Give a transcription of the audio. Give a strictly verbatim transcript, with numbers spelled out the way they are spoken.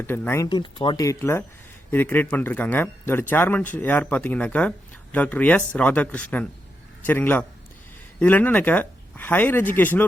Nineteen forty எயிட்டில் இது create பண்ணிருக்காங்க. இதோட சேர்மன் யார் பார்த்தீங்கன்னாக்கா டாக்டர் எஸ் ராதாகிருஷ்ணன், சரிங்களா? இதில் என்னன்னாக்கா ஹையர் எஜுகேஷனில்.